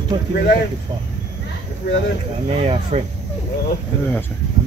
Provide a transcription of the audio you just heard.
30 mi take it for. And mi a friend. Yeah, sir.